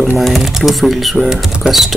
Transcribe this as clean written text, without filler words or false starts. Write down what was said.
My two fields were